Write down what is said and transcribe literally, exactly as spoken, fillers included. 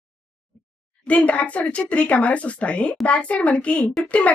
దీని back side వచ్చి three cameras వస్తాయి. బ్యాక్ సైడ్ మనకి ఫిఫ్టీ.